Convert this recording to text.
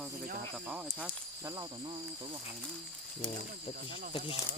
Tag kis